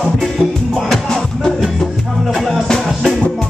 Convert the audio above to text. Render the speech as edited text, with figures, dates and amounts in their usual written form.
Being eaten by cosmetics, having a blast smashing with my.